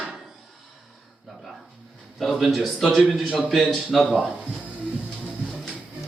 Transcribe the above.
Dobra. Teraz będzie 195 na 2.